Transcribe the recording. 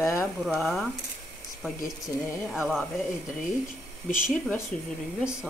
Və bura spagettini əlavə edirik. Bişir və süzürük və.